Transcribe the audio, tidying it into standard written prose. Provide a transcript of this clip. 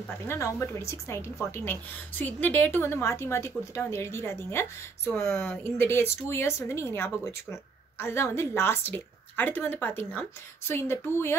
பார்த்தீங்கன்னா November 26, 1949. So இந்த டேட்டும் வந்து மாற்றி மாற்றி கொடுத்துட்டா வந்து எழுதிடாதீங்க. ஸோ இந்த டேட்ஸ் 2 இயர்ஸ் வந்து நீங்கள் ஞாபகம் வச்சுக்கணும். அதுதான் வந்து லாஸ்ட் டே. அடுத்து வந்து பார்த்தீங்கன்னா, ஸோ இந்த 2 இயர்ஸ்.